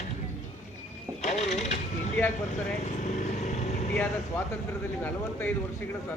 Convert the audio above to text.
ಅವರು ಇಂಡಿಯಾಗೆ ಬರ್ತಾರೆ. ಇಂಡಿಯಾದ ಸ್ವಾತಂತ್ರ್ಯದಲ್ಲಿ 45 ವರ್ಷಗಳ.